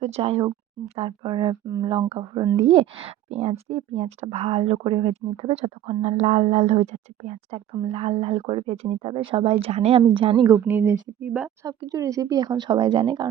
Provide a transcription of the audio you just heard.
তো যাই হোক, তারপরে লঙ্কা ফোড়ন দিয়ে পেঁয়াজ দিয়ে পেঁয়াজটা ভালো করে ভেজে নিতে হবে যতক্ষণ না লাল লাল হয়ে যাচ্ছে। পেঁয়াজটা একদম লাল লাল করে ভেজে নিতে হবে। সবাই জানে, আমি জানি ঘুগনির রেসিপি বা সব কিছুর রেসিপি এখন সবাই জানে, কারণ।